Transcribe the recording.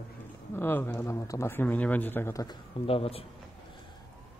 No wiadomo, to na filmie nie będzie tego tak oddawać.